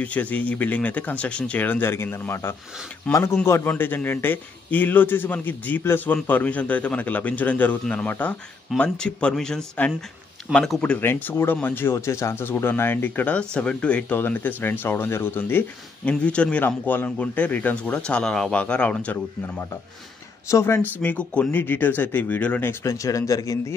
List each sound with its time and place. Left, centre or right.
0.0 s speech: left
1.9 s speech: left
3.6 s speech: left; by 10.8 s centre
11.0 s speech: left
14.1 s speech: left
16.1 s speech: centre
16.6 s speech: left
20.4 s speech: left; by 21.5 s centre
21.5 s speech: left
22.7 s speech: left